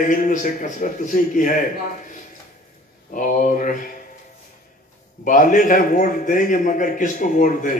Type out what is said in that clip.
इल्म से कसरत उसी की है। और बालिग है वोट देंगे मगर किसको वोट दें।